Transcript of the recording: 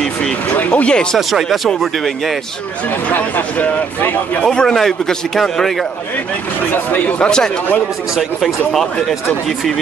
Oh yes, that's right, that's what we're doing, yes. Over and out, because you can't bring it. That's it. One of the most exciting things that have happened at SWG3.